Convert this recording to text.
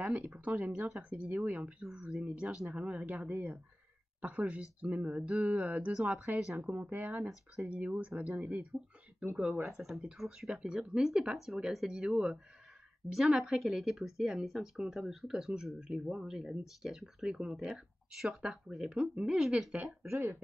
Et pourtant j'aime bien faire ces vidéos et en plus vous, vous aimez bien généralement les regarder. Parfois juste même 2 ans après, j'ai un commentaire, ah, merci pour cette vidéo, ça m'a bien aidé et tout. Donc voilà, ça me fait toujours super plaisir. Donc n'hésitez pas, si vous regardez cette vidéo bien après qu'elle a été postée, à me laisser un petit commentaire dessous. De toute façon, je les vois, hein, j'ai la notification pour tous les commentaires. Je suis en retard pour y répondre, mais je vais le faire, je vais le faire.